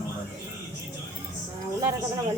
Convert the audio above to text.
உள்ளார இருக்கிறதுல.